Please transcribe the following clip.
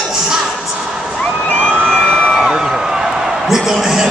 Hot. Hotter than hell. We're going to have.